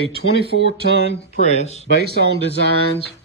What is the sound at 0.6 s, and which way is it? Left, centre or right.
Speech, right.